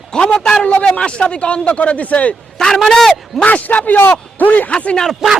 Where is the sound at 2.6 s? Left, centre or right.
Centre.